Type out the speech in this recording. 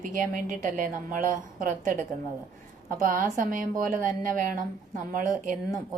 വേണ്ടിയിട്ടല്ലേ നമ്മൾ വ്രതമെടുക്കുന്നത്. അപ്പോൾ ആ സമയം പോലെ തന്നെ വേണം നമ്മൾ എന്നും.